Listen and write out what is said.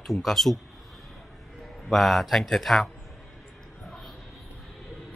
Thùng cao su và thanh thể thao.